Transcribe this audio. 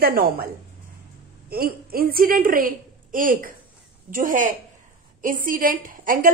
The normal. Incident ray एक जो है इंसिडेंट एंगल।